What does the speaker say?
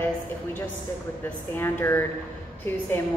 If we just stick with the standard Tuesday